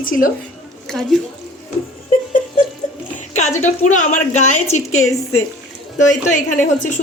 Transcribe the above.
ছিল কাজু, কাজুটা পুরো আমার গায়ে ছিটকে এসছে। তো এই তো এখানে হচ্ছে।